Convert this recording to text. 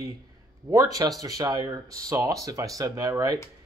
Worcestershire sauce, if I said that right.